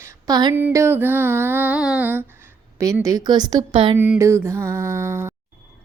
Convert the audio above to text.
పండుగ, పెంతెకొస్తు పండుగ.